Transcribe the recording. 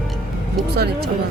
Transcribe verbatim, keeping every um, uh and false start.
목살 있잖아.